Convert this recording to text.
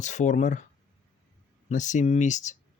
Трансформер на 7 місць.